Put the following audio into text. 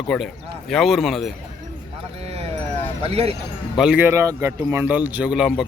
కోడే. యా ఊరు మనది? బల్గేరా, గట్టు మండల్, జోగులాంబ.